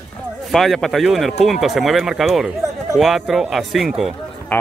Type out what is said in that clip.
Falla Pata Junior, punto, se mueve el marcador. 4-5.